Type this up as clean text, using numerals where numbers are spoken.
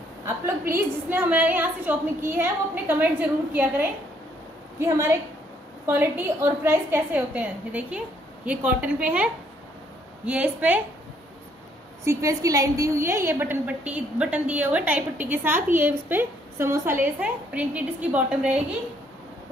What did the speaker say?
आप लोग प्लीज़ जिसने हमारे यहाँ से शॉपिंग की है वो अपने कमेंट ज़रूर किया करें कि हमारे क्वालिटी और प्राइस कैसे होते हैं। ये देखिए, ये कॉटन पे है, ये इस पे सीक्वेंस की लाइन दी हुई है, ये बटन दिए हुए टाई पट्टी के साथ, ये इस पे समोसा लेस है, प्रिंटेड इसकी बॉटम रहेगी।